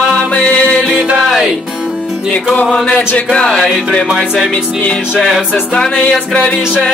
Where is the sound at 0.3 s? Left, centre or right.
Left.